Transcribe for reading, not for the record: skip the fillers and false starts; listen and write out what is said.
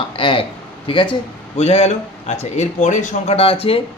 1, ঠিক আছে, বোঝা গেল? আচ্ছা, এর পরের সংখ্যাটা আছে।